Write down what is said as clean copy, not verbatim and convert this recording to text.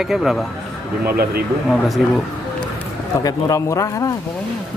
Berapa? 15.000. 15.000. Paket murah-murah lah pokoknya.